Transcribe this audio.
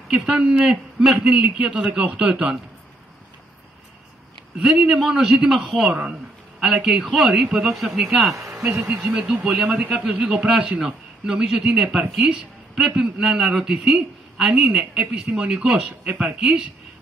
Και φτάνουν μέχρι την ηλικία των 18 ετών. Δεν είναι μόνο ζήτημα χώρων, αλλά και οι χώροι που εδώ ξαφνικά μέσα στην Τσιμεντούπολη, άμα δει κάποιος λίγο πράσινο, νομίζει ότι είναι επαρκής, πρέπει να αναρωτηθεί αν είναι επιστημονικώς επαρκής.